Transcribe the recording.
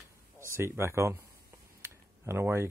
Seat back on, and away you